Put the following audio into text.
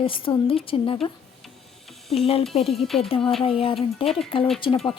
చేస్తుంది చిన్నగా. పిల్లలు పెరిగి పెద్దవారు అయ్యారంటే రెక్కలు వచ్చిన పక్షి.